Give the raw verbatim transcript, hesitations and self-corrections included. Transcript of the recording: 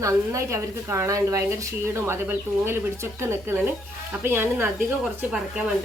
നന്നായിട്ട് അവർക്ക് കാണാനുണ്ട്. ഭയങ്കര ക്ഷീണവും അതേപോലെ തൂങ്ങൽ പിടിച്ചൊക്കെ നിൽക്കുന്നുണ്ട്. അപ്പോൾ ഞാനിന്ന് അധികം കുറച്ച് പറിക്കാൻ വേണ്ടി.